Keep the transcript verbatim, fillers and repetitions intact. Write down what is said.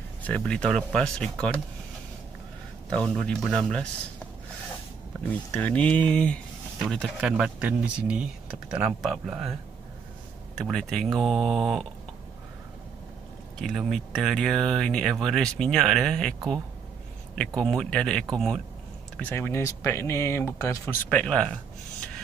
Saya beli tahun lepas, Recon tahun dua ribu enam belas. Pada meter ni kita boleh tekan button di sini, tapi tak nampak pula eh. Kita boleh tengok kilometer dia. Ini average minyak dia, eco eco mode, dia ada eco mode. Tapi saya punya spek ni bukan full spec lah.